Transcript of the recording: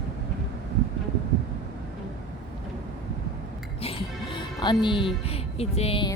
아니, 이제.